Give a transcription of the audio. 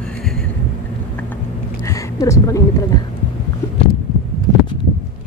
Pero sobrang init talaga.